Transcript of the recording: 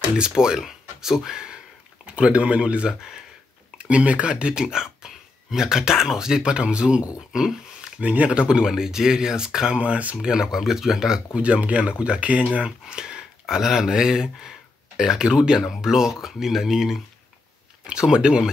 Ilispoil. So kuna demu ameniuliza, nimekaa dating app miaka 5 sijaipata mzungu, Mwingine akataka ni wa Nigeria scammers, mwingine anakuambia sijui anataka kuja, mwingine anakuja Kenya, alala na yeye, akirudi anamblock nini na nini. So mademu.